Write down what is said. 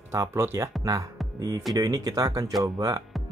Kita upload ya. Nah, di video ini kita akan coba